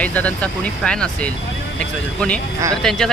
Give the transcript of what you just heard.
दादांचा कोणी फॅन असेल, XYZ कोणी, तर त्यांच्यासाठी.